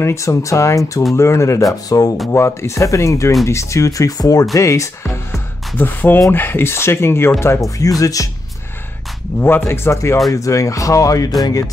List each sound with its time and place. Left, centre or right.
0.0 s speech: left
2.3 s speech: left
5.8 s speech: left
9.4 s speech: left